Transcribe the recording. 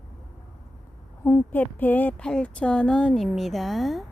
홍페페 8,000원입니다.